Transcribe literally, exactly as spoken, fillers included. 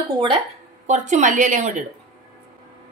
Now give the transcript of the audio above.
കൂടെ കുറച്ച് മല്ലിയിലയും കൂടി ഇടും.